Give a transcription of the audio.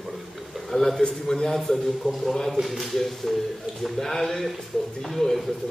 Alla testimonianza di un comprovato dirigente aziendale, sportivo e in questo